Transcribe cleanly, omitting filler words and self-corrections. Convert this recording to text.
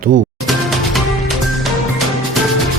હતું.